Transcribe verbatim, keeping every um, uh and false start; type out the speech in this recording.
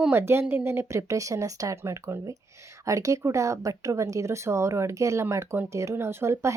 ಮಧ್ಯಾಹ್ನದಿಂದನೇ ಪ್ರಿಪ್ರೇಷನ್ನ start ಮಾಡ್ಕೊಂಡ್ವಿ. ಅಡುಗೆ ಕೂಡ ಭಟ್ರು ಬಂದಿದ್ದರು, ಸೊ ಅವರು ಅಡುಗೆ ಎಲ್ಲ ಮಾಡ್ಕೊತಿದ್ರು. ನಾವು ಸ್ವಲ್ಪ.